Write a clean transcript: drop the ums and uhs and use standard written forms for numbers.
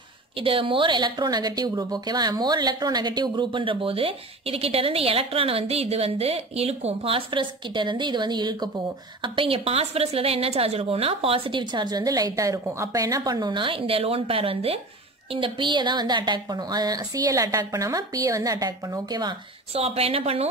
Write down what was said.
இது மோர் electro negative group, ஓகேவா? மோர் electro negative குரூப்ன்ற போது இது கிட்ட இருந்து எலக்ட்ரானை வந்து இது வந்து இழுக்கும். பாஸ்பரஸ் கிட்ட இருந்து இது வந்து இழுக்க போகும். அப்ப இங்க பாஸ்பரஸ்ல தான் என்ன சார்ஜ் இருக்கும்னா பாசிட்டிவ் சார்ஜ் வந்து லைட்டா இருக்கும். அப்ப என்ன பண்ணும்னா இந்த லோன் பேர் வந்து இந்த பியை தான் வந்து அட்டாக் பண்ணும். சிஎல் அட்டாக் பண்ணாம பியை வந்து அட்டாக் பண்ணும், ஓகேவா? ஸோ அப்ப என்ன பண்ணும்?